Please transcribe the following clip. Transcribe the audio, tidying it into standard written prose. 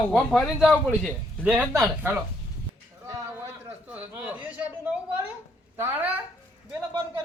ઓમ ફરીને જવું પડશે. લે હેડ તાણે. હેલો. આ હોય જ રસ્તો છે, જુઓ. એ શેડું નવું પાડ્યું? તાણે. પેલા બંધ.